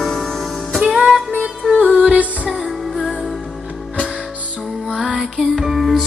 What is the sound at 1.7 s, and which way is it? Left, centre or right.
Music, centre.